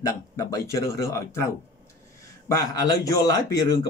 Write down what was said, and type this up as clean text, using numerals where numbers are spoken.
ដឹងដើម្បីជ្រើសរើសឲ្យត្រូវ។ បាទ ឥឡូវយល់ហើយពីរឿងកា